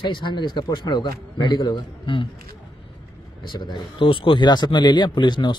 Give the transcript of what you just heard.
सही साल में इसका पोस्टमार्टम होगा, मेडिकल होगा, ऐसे बता रहे। तो उसको हिरासत में ले लिया पुलिस ने?